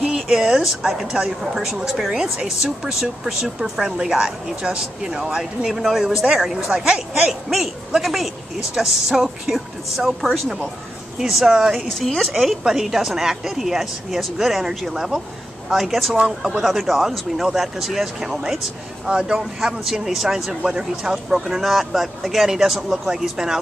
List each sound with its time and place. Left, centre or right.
0.3 s a woman's voice: centre
16.2 s speech: centre
16.5 s a woman's voice: centre